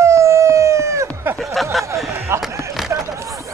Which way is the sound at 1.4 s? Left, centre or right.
Centre.